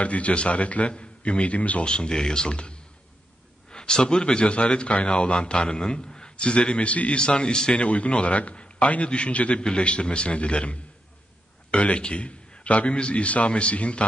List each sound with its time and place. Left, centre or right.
0.0 s a man's voice: left
1.9 s speech: centre
7.7 s a man's voice: left